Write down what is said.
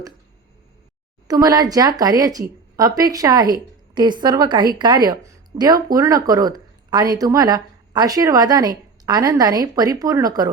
तुम्हाला ज्या कार्याची अपेक्षा आहे ते सर्व काही कार्य देव पूर्ण करोत आणि तुम्हाला आशीर्वादाने, आनंदाने परिपूर्ण करो.